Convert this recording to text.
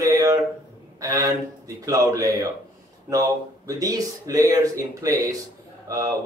Layer and the cloud layer. Now, with these layers in place,